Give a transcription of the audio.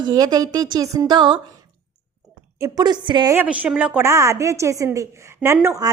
ఏదైతే చేసిందో ఇప్పుడు శ్రేయ విషయంలో కూడా అదే చేసింది. నన్ను.